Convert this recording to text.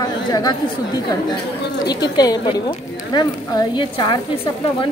जगह की शुद्धि करता है। ये कितने पड़िବ? मैम, ये 4 पीस अपना।